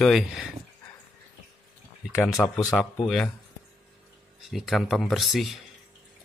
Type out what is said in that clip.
Cuy. Ikan sapu-sapu ya. Ikan pembersih.